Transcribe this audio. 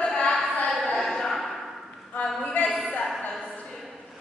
The back side of that jump. You guys set those two.